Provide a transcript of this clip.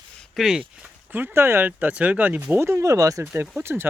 그리 굵다 얇다 절간 이 모든 걸 봤을 때 꽃은 잘.